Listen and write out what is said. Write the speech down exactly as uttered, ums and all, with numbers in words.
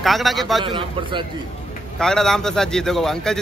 काकड़ा के बाजू राम प्रसाद जी, काकड़ा राम प्रसाद जी। देखो अंकल जी।